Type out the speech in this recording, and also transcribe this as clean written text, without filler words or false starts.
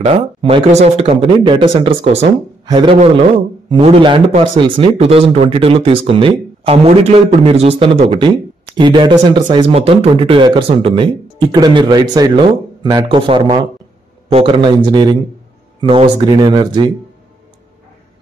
Microsoft company data centres కోసం హైదరాబాద్ లో 3 land parcels ని 2022లో తీసుకుంది. ఆ మూడిట్లో ఇప్పుడు మీరు చూస్తున్నది ఒకటి. ఈ data centre size మొత్తం 22 ఏకర్స్ ఉంటుంది. ఇక్కడ మీరు రైట్ సైడ్ లో Natco pharma, Pokarna engineering, Novus green energy.